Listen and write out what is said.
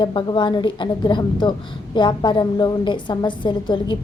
భగవానుడి అనుగ్రహంతో వ్యాపారంలో ఉండే సమస్యలు తొలగి.